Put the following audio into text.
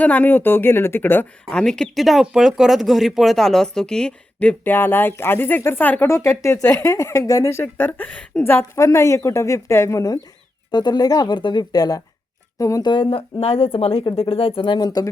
जण आम्ही होतो गेलेलो तिकडं. आम्ही किती धावपळ करत घरी पळत आलो असतो की बिबट्या आला. आधीच एकतर सारखं डोक्यात तेच आहे. गणेश एकतर जात पण नाहीये कुठं बिबट्या आहे म्हणून. तो तर लय घाबरतो बिबट्याला. तो म्हणतोय, नाही जायचं मला इकडे तिकडे जायचं नाही म्हणतो.